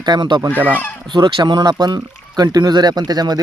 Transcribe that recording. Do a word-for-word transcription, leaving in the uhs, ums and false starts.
काय म्हणतो आपण त्याला, सुरक्षा म्हणून आपण कंटिन्यू जरी आपण त्याच्यामध्ये.